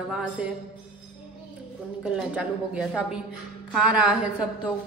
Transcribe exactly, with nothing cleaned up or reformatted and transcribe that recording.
वहाँ से तो निकलना चालू हो गया था। अभी खा रहा है सब तो।